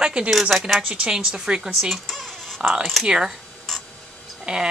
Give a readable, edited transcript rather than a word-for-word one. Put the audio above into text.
What I can do is I can actually change the frequency here.